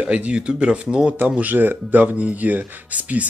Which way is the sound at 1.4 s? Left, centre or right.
Right.